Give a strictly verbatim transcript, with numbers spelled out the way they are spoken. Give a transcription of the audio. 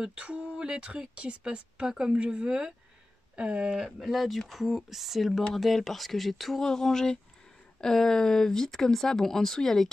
Tous les trucs qui se passent pas comme je veux. Euh, là du coup c'est le bordel parce que j'ai tout rangé euh, vite comme ça. Bon, en dessous il y a les